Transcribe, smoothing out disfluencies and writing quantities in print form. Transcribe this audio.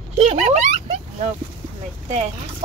Nope, like this.